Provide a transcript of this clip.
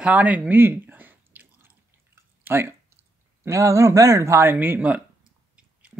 Potted meat. Like, yeah, a little better than potted meat, but.